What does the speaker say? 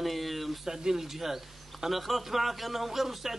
مستعدين للجهاد. أنا أقررت معك أنهم غير مستعدين.